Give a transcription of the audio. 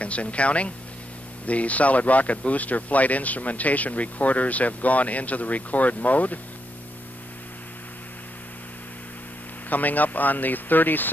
And counting. The solid rocket booster flight instrumentation recorders have gone into the record mode. Coming up on the 30